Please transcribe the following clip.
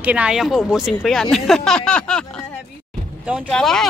Kinaya ko, ubusin ko yan. Don't drop. Wow!